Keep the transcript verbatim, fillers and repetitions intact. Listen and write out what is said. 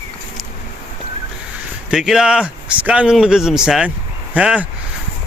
Tekila, kıskandın mı kızım sen? He?